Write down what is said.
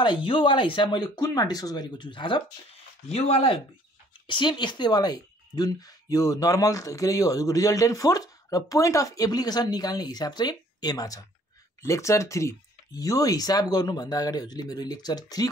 यो वाला हिसाब मैले कुनमा डिस्कस गरेको छु थाहा छ? यो वाला सेम यस्तैवाला जुन यो नर्मल के अरे यो हजुरको resultant force raw point of application निकाल्ने हिसाब चाहिँ एमा छ। लेक्चर 3। यो हिसाब गर्नुभन्दा अगाडि हजुरले मेरो लेक्चर 3।